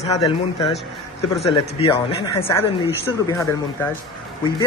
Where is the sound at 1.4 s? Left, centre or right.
Centre.